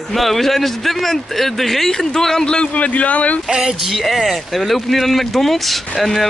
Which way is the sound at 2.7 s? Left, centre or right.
Left.